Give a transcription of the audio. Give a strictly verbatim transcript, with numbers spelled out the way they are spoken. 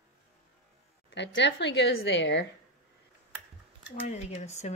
That definitely goes there. Why do they give us so